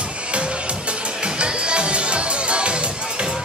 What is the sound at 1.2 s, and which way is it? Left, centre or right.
Music, right.